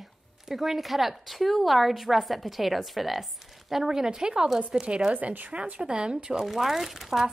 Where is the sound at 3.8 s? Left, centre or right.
Centre.